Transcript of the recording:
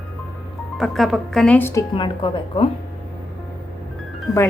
ಪಕ್ಕ ಪಕ್ಕನೇ ಸ್ಟಿಕ್ ಮಾಡ್ಕೋಬೇಕು. ಬಳೆ.